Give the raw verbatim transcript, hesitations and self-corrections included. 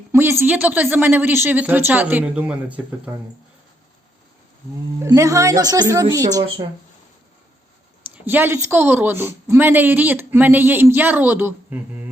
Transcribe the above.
Моє світло хтось за мене вирішує відключати. Це теж не до мене ці питання. М, як Негайно щось робіть. прізвище ваше? Я людського роду. В мене є рід, в мене є ім'я роду. Угу.